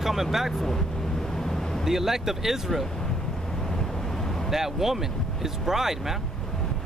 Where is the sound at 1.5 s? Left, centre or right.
Centre.